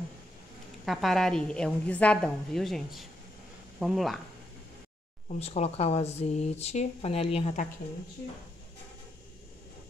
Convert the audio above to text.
Caparari. É um guisadão, viu, gente? Vamos lá. Vamos colocar o azeite. A panelinha já tá quente.